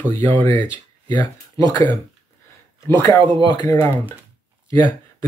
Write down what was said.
People your age, yeah? Look at them. Look at how they're walking around. Yeah,